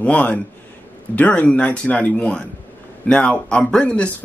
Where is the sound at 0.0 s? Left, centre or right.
Left.